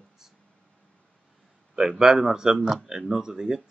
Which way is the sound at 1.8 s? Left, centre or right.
Centre.